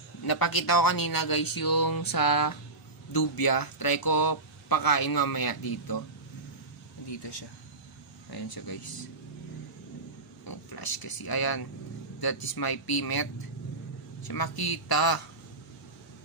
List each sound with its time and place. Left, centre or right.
0.2 s speech: left
8.3 s speech: left
10.4 s speech: left